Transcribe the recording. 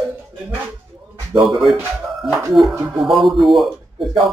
Não, depois o banco do. Esse carro.